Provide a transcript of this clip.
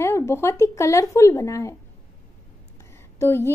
और बहुत ही कलरफुल बना है। तो ये।